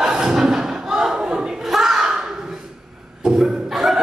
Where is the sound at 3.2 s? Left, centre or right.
Centre.